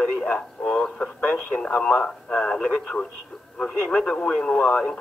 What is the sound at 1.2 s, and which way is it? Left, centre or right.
Speech, left.